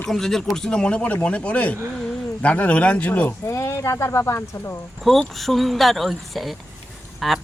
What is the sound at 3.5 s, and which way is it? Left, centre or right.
Speech, left.